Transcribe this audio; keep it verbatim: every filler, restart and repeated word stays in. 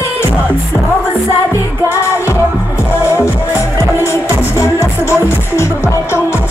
Снова забегаем. Правильный танец для нас обоих не бывает.